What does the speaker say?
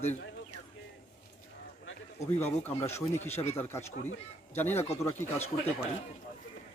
অভিভাবক, আমরা সৈনিক হিসাবে তার কাজ করি। জানি না কতটা কি কাজ করতে পারি।